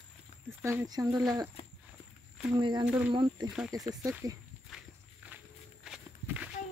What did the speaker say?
Están echando fumigando el monte para que se seque.